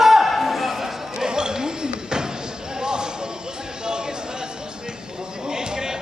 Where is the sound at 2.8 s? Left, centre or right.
Right.